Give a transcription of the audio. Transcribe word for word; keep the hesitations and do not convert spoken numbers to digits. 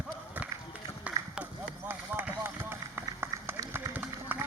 Come on, come on, come on, come on.